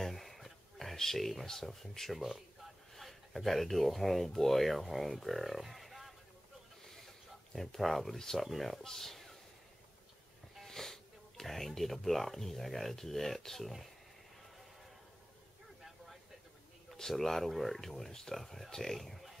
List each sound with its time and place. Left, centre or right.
0.0 s a sound: centre
1.4 s speech: centre
2.1 s speech: centre
7.5 s speech: centre
10.7 s speech: centre
17.1 s speech: centre
17.5 s speech: centre
18.1 s speech: centre
18.4 s speech: centre